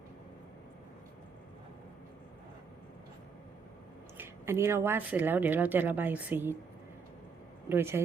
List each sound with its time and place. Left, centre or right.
4.2 s speech: centre
7.7 s speech: centre